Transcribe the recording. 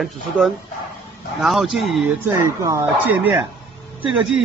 指示灯，然后进入这个界面，这个进。